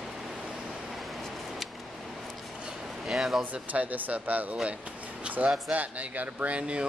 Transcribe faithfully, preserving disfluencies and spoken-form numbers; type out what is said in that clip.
And I'll zip tie this up out of the way. So that's that. Now you got a brand new